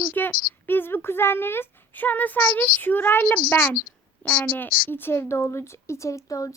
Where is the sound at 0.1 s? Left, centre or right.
Left.